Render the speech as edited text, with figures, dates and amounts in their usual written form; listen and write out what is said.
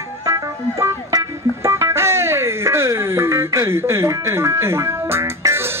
Hey, hey, hey, hey, hey, hey.